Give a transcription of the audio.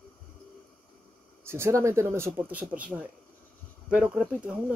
Sinceramente no me soporto ese personaje. Pero repito, es una